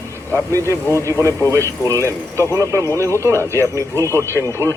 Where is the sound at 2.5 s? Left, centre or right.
Right.